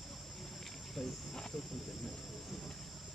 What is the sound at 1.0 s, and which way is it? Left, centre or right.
Cricket, left.